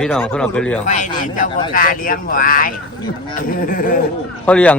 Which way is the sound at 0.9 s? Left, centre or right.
Centre.